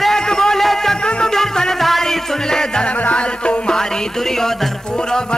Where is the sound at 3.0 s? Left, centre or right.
Left.